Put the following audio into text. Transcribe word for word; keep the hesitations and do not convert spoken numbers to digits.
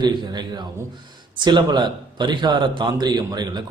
ரேகையாகவும் சில பல பரிகார தாந்திரிக முறைகளை.